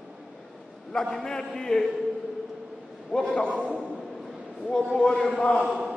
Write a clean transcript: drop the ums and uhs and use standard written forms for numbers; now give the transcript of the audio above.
Laginɛ die, wo kafu wo boore ma.